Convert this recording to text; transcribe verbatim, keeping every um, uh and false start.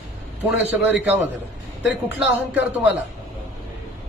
पुणे सगळं रिकामं झालं. तरी कुठला अहंकार तुम्हाला?